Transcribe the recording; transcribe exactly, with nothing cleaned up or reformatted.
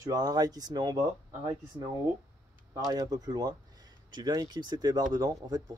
Tu as un rail qui se met en bas, un rail qui se met en haut, pareil un peu plus loin. Tu viens éclipser tes barres dedans, en fait, pour.